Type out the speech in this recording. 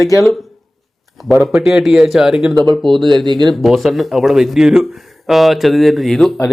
എന്തൊക്കെയാണ് പണപ്പെട്ടിയായിട്ട് ഈ ആഴ്ച ആരെങ്കിലും നമ്മൾ പോകുന്നു കരുതിയെങ്കിലും ബോസണ്ണൻ അവിടെ വലിയൊരു ചതി തന്നെ ചെയ്തു.